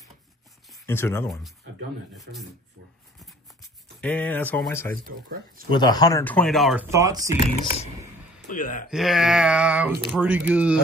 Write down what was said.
Into another one. I've done that in a tournament before. And that's all my side. With $120 Thoughtseize. Look at that. Yeah, it was pretty good.